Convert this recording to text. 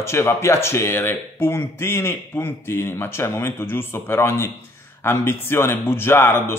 Faceva piacere, puntini, puntini, ma c'è il momento giusto per ogni ambizione, bugiardo.